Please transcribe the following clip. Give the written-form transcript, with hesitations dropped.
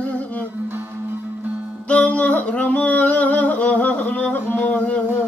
Dağlar aman aman.